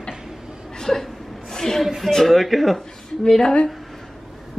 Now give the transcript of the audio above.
Mira, ve.